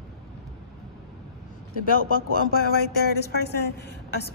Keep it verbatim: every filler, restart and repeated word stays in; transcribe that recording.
The belt buckle unbuttoned right there. This person,